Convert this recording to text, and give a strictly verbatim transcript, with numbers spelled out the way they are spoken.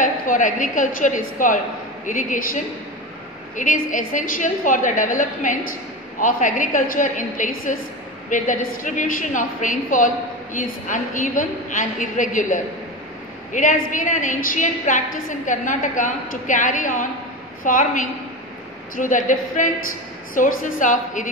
For agriculture is called irrigation. It is essential for the development of agriculture in places where the distribution of rainfall is uneven and irregular. It has been an ancient practice in Karnataka to carry on farming through the different sources of irrigation.